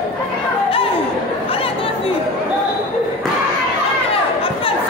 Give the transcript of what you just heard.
Hey, allez, vas-y. Ok, appelle.